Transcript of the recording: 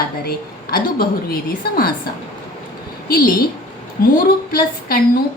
ಆದರೆ ಅದು ಬಹುವ್ರೀಹಿ ಸಮಾಸ. ಇಲ್ಲಿ 3 ಪ್ಲಸ್ ಕಣ್ಣು.